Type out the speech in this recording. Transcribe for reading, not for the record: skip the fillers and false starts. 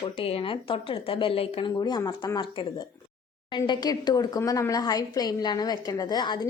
Support ചെയ്യണേ. തൊട്ടടുത്ത ബെല്ലൈക്കണും കൂടി അമർത്താൻ മറക്കരുത്. വെണ്ടയ്ക്ക ഇട്ട് കൊടുക്കുമ്പോൾ നമ്മൾ ഹൈ ഫ്ലെയിമിലാണ് വെക്കേണ്ടത്. അതിന്.